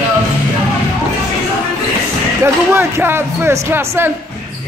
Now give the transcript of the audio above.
Yeah, good work out first class then.